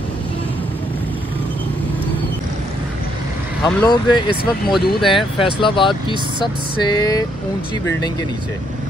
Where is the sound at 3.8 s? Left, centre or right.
Centre.